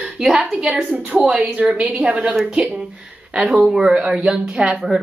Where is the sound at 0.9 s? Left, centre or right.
Right.